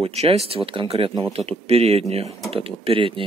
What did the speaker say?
Часть, вот конкретно вот эту переднюю, вот это вот переднее.